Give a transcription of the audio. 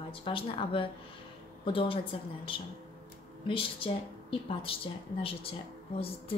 Ważne, aby podążać za wnętrzem. Myślcie i patrzcie na życie pozytywnie.